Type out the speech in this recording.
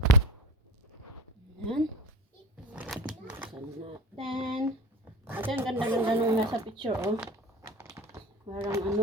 Ayan. Buksan natin. Ate, ang ganda-ganda nung nasa picture, oh. Parang ano.